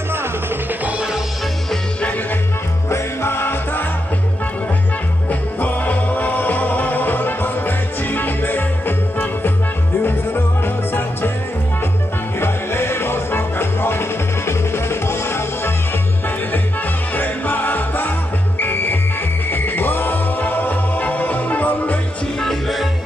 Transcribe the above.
Remata. Gol, gol de Chile. De un sonoro sachet. Y bailemos rock and roll. Remata. Gol, gol de Chile.